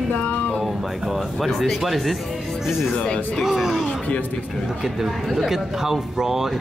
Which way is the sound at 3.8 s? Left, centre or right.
Left.